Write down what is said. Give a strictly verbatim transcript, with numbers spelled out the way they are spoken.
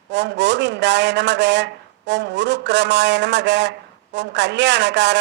ஓம் கோவிந்தாய நமக. ஓம் உருக்கிரமாய நமக. ஓம் கல்யாணகார.